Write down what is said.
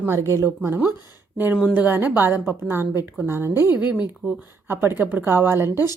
మరిగేలోపు మనము నేను ముందుగానే బాదం పప్పు నానబెట్టుకున్నానండి. ఇవి మీకు అప్పటికప్పుడు కావాలంటే.